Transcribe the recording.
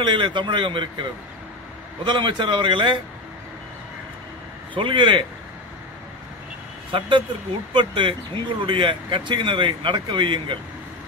நிலையிலே தமிழகம் இருக்கிறது. முதலமைச்சர் அவர்களே, சொல்கிறேன், சட்டத்திற்கு உட்பட்டு உங்களுடைய கட்சியினரை நடக்க வையுங்கள்.